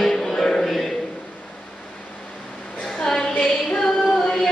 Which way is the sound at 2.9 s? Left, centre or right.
Left.